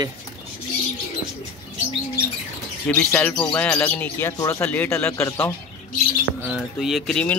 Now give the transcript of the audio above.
ये भी सेल्फ हो गए हैं, अलग नहीं किया, थोड़ा सा लेट अलग करता हूँ। तो ये क्रीमिनो।